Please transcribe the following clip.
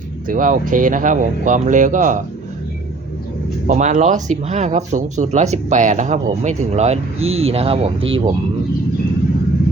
ถือว่าโอเคนะครับผมความเร็วก็ ประมาณ 115 ครับ สูงสุด 118 นะครับผมไม่ถึง 120 นะครับผมที่ผม